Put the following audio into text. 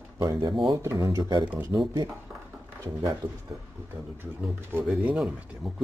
Poi andiamo oltre, non giocare con Snoopy, c'è un gatto che sta buttando giù Snoopy, poverino, lo mettiamo qui.